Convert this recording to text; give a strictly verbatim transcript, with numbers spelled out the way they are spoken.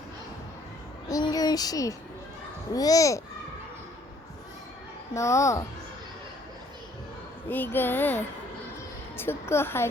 인준 씨, 왜? 너 지금 축구할